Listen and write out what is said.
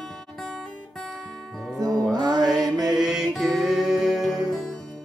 Though I may give.